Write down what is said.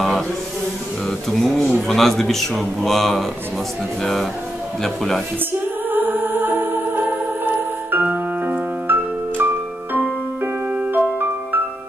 Тому вона здебільшого була, власне, для поляків.